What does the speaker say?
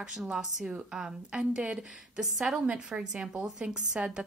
Action lawsuit ended. The settlement, for example, Thinx said that